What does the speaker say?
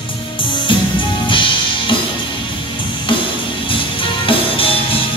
(no speech)